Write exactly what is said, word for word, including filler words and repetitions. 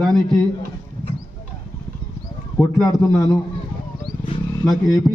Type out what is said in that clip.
దానికి కొట్లాడుతున్నాను. నాకు ఏపీ.